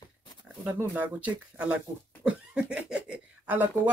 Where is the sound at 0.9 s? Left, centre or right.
Centre.